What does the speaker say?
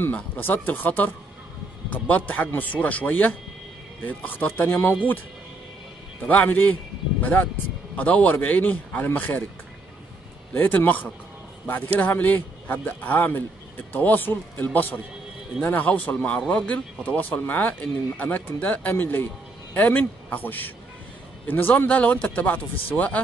لما رصدت الخطر كبرت حجم الصورة شوية، لقيت اخطار تانية موجودة. طب اعمل إيه؟ بدأت أدور بعيني على المخارج، لقيت المخرج. بعد كده هعمل إيه؟ هبدأ هعمل التواصل البصري، ان أنا هوصل مع الراجل واتواصل معاه ان الأماكن ده امن ليا، امن هخش. النظام ده لو انت اتبعته في السواقة.